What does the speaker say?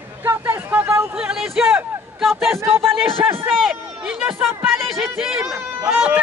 Quand est-ce qu'on va ouvrir les yeux? Quand est-ce qu'on va les chasser? Ils ne sont pas légitimes. Honte.